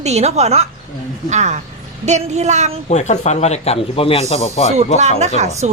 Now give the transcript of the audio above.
ดีเนาะพ่อเนาะ เด่นที่ล่าง ห่วย คันฝันว่าได้กำสิบ่แม่นซะบ่พ่อ สูตรล่างนะคะ สิบ่เข้าซะบ่ สู